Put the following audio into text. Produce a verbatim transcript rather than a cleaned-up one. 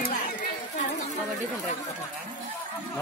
कबड्डी खेल रहे।